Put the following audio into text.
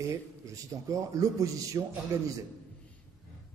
Et, je cite encore, l'opposition organisée.